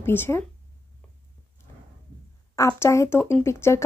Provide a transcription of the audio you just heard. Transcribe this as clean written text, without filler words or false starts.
पीछे। आप चाहे तो इन पिक्चर का।